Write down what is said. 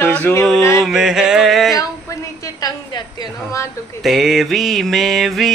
में है। ऊपर नीचे टंग जाती है ना वहाँ तो। तेवी में।